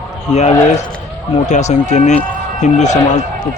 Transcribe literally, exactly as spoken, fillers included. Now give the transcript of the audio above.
यावेळेस मोठ्या संख्येने हिंदू समाज.